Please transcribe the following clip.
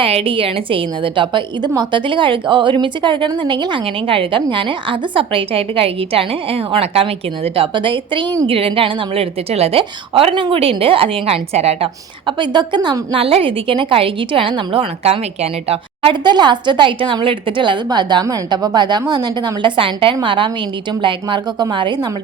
Add ചെയ്യുകയാണ് ചെയ്യുന്നത് കേട്ടോ. അപ്പോൾ ഇത് മൊത്തത്തിൽ ഒരുമിച്ച് കഴുകണമെന്നുണ്ടെങ്കിൽ അങ്ങനെയും കഴുകാം. ഞാൻ അത് സെപ്പറേറ്റ് ആയിട്ട് കഴുകിയിട്ടാണ് ഉണക്കാൻ വെക്കുന്നത് കേട്ടോ. അപ്പോൾ ഇത് ഇത്രയും ഇൻഗ്രീഡിയന്റ് ആണ് നമ്മൾ എടുത്തിട്ടുള്ളത്. ഒരെണ്ണം കൂടി ഉണ്ട്, അത് ഞാൻ കാണിച്ചു തരാം കേട്ടോ. അപ്പോൾ ഇതൊക്കെ നല്ല രീതിക്ക് തന്നെ കഴുകിയിട്ട് വേണം നമ്മൾ ഉണക്കാൻ വെക്കാൻ കേട്ടോ. അടുത്ത ലാസ്റ്റത്തെ ഐറ്റം നമ്മൾ എടുത്തിട്ടുള്ളത് ബദാമാണ് കേട്ടോ. അപ്പോൾ ബദാം വന്നിട്ട് നമ്മുടെ സാൻടാൻ മാറാൻ വേണ്ടിയിട്ടും ബ്ലാക്ക് മാർക്കൊക്കെ മാറി നമ്മുടെ